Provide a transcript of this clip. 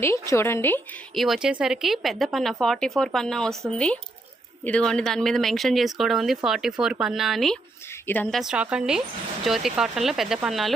చూడండి, ఇవి వచ్చేసరికి పెద్ద పన్నా 44 పన్నా వస్తుంది. ఇదిగోండి, దాని మీద మెన్షన్ చేసుకోవడం ఉంది 44 పన్నా అని. ఇదంతా స్టాక్ అండి, జ్యోతి కాటన్లో పెద్ద పన్నాలు.